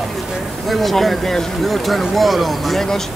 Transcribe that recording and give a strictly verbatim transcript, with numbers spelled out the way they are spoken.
They gonna, they gonna turn the water on, man. You ain't gonna.